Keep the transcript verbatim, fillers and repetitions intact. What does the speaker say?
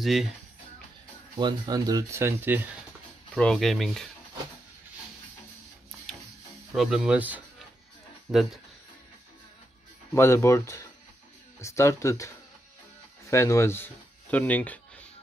Z one hundred seventy Pro Gaming. Problem was that motherboard started, fan was turning.